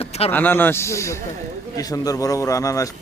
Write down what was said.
আনারস, কি সুন্দর বড় বড় আনারস।